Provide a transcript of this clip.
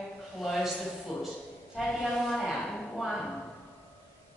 Close the foot. Take the other one out. 1.